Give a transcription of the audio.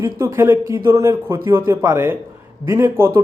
অতিরিক্ত খেলে কী ধরনের ক্ষতি হতে পারে, দিনে কত।